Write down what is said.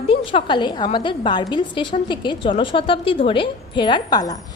দিন সকালে আমাদের বারবিল স্টেশন থেকে জনশতাব্দী ধরে ফেরার পালা।